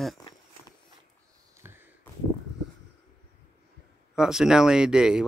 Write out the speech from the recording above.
That's an LED.